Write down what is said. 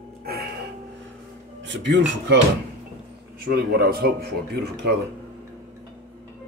It's a beautiful color. It's really what I was hoping for, a beautiful color.